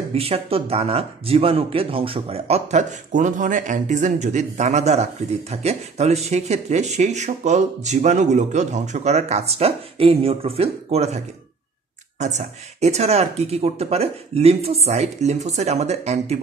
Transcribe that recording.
বিষাক্ত দানা জীবাণুকে ধ্বংস করে। অর্থাৎ কোনো ধরনের অ্যান্টিজেন যদি দানাদার আকৃতির থাকে তাহলে সেক্ষেত্রে সেই সকল জীবাণুগুলোকেও ধ্বংস করার কাজটা এই নিউট্রোফিল করে থাকে। আচ্ছা, এছাড়া আর কি কি করতে পারে? লিম্ফোসাইট আমাদের